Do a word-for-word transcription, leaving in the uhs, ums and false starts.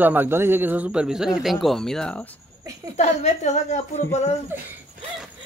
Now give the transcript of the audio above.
A McDonald's dice que sos supervisor y que tienen comida. Tal vez te sacan a puro parado.